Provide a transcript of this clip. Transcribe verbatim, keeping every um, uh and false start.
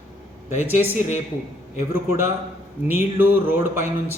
దయచేసి రేపు ఎవరు కూడా నీళ్లు రోడ్ పైనుంచి.